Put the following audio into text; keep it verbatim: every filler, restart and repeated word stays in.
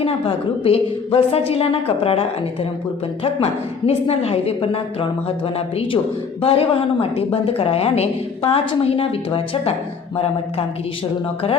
ભાગરૂપે વલસાડ જિલ્લાના કપરાડા અને ધરમપુર પંથકમાં નેશનલ હાઈવે પરના ત્રણ મહત્વના બ્રિજો ભારે વાહનો માટે બંધ કરાયાને પાંચ મહિના વીતવા છતાં મરામત કામગીરી શરૂ ન કરાતા.